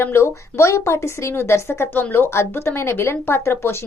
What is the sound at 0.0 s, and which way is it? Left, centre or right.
A woman's voice, left.